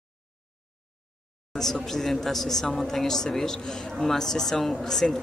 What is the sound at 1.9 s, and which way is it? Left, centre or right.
Speech, centre.